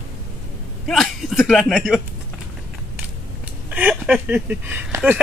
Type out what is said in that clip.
Ay, ito na yun.